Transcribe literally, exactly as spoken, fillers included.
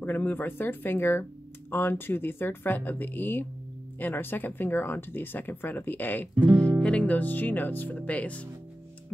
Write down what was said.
We're gonna move our third finger onto the third fret of the E and our second finger onto the second fret of the A, hitting those G notes for the bass.